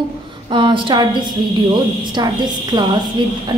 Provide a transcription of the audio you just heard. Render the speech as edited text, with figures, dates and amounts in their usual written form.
Start this video, start this class with